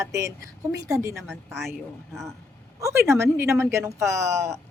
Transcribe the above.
Natin, kumita din naman tayo. Ha? Okay naman, hindi naman ganun ka.